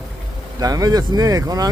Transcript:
ダメですね、この。